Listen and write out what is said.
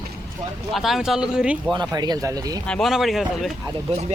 आता आम्ही चाललो घरी. बोनाफाईड गेला चाललं ती. नाही, बोनापाडी घ्यायला चाललोय. आता बस बी.